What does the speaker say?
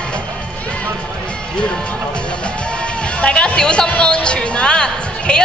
大家小心安全啊！企。